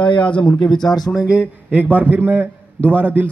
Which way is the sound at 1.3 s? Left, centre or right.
Right.